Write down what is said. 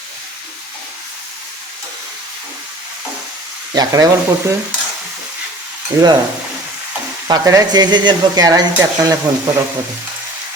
ఎక్కడ ఇవ్వాలి కొట్టు? ఇదిగో పచ్చడే చేసేసి వెళ్ళిపో, క్యారేజీ తెస్తానులే, పోనీ కుదరకపోతే.